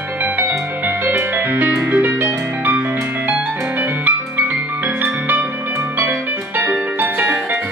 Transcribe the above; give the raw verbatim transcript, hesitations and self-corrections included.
(no speech)